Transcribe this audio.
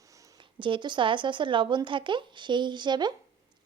যেহেতু সয়া সসে লবণ থাকে সেই হিসাবে।